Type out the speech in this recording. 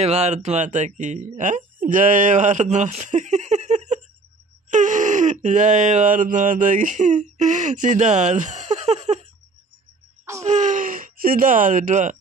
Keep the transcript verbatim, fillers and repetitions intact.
भारत माता की, हाँ? जय भारत माता की, जय भारत माता की। सीधा हाथ, सीधा हाथ बेटवा।